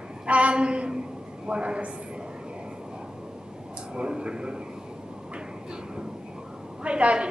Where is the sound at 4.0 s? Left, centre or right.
Right.